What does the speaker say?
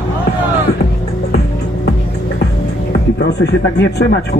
I proszę się tak nie trzymać,